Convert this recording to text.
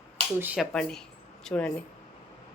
చూసి చెప్పండి. చూడండి.